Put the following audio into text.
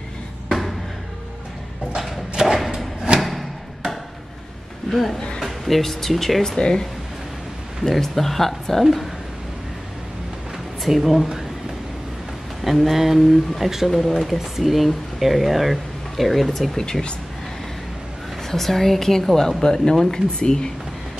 But there's two chairs there. There's the hot tub, table, and then extra little, I guess, seating area or area to take pictures. So sorry I can't go out, but no one can see.